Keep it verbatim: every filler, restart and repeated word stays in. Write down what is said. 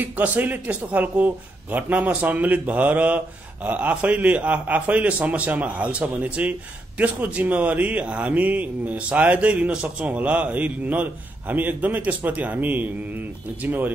कसैले त्यस्तो खालको घटनामा सम्मिलित भएर आफैले आफैले समस्यामा हाल्छ भने चाहिँ त्यसको जिम्मेवारी हामी सायदै लिन सक्छौँ होला है। न हामी एकदमै त्यसप्रति हामी जिम्मेवारी।